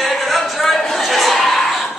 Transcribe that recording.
And I'm driving just.